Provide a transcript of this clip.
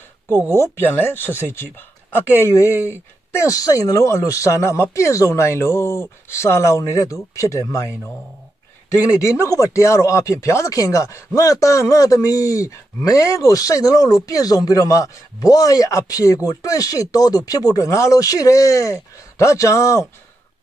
ကိုကိုပြန်လဲစစ်ဆေးကြည့်ပါ။အကယ်၍သင်စိတ်နှလုံးအလိုဆန္ဒမပြည့်စုံနိုင်လို့ဆာလောင်နေတဲ့သူဖြစ်တယ်မှန်ရင်တော့ဒီကနေ့ဒီနှုတ်ကပတ်တရားတော်အဖြစ်ဘုရားသခင်ကငါသားငါသမီးမင်းကိုစိတ်နှလုံးလိုပြည့်စုံပြီးတော့မှဘဝရဲ့အဖြေကိုတွေ့ရှိတော်သူဖြစ်ဖို့အတွက်ငါလိုရှိတယ်။ဒါကြောင့်